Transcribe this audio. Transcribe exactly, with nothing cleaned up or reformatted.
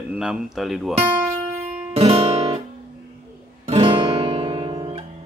Enam tali dua.